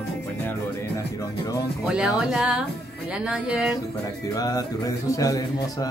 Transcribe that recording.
Acompaña a Lorena Girón Girón. Hola, hola. Hola, Nayer. Súper activada, tus redes sociales, hermosa.